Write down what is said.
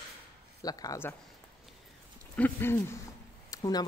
la casa. Una